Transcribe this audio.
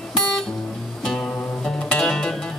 (no speech)